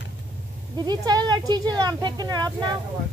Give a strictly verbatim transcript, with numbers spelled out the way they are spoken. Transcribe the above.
Did you tell our teacher that I'm picking her up now?